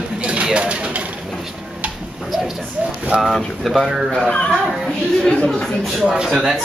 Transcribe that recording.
Let me just put this guys down. The butter. So that's.